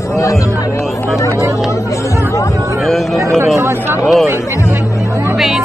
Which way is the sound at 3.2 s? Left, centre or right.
Right.